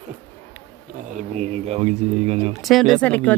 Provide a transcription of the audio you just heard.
Bongga, magsisingon nyo. Sa'yo sa likod.